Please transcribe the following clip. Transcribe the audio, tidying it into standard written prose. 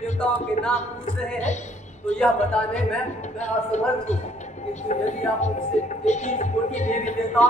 देवताओं के नाम पूछ रहे हैं तो यह बताने में मैं असमर्थ हूँ, किंतु यदि आप मुझसे 33 कोटि देवी देवताओं।